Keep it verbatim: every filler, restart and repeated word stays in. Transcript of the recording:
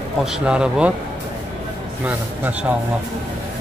Oshlari bor. Mana, mashalloh.